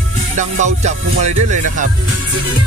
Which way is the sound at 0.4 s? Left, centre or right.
Centre.